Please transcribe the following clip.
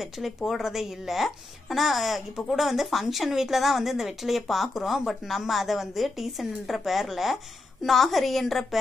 வெற்றிலை போடுறதே இல்லை. ஆனால் இப்போ கூட வந்து ஃபங்க்ஷன் வீட்டில் தான் வந்து இந்த வெற்றிலையை பார்க்குறோம். பட் நம்ம அதை வந்து டீசன்ன்ற பேரில், நாகரிகன்ற.